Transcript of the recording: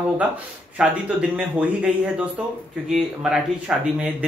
होगा। शादी तो दिन में हो ही गई है दोस्तों, क्योंकि मराठी शादी में दिन।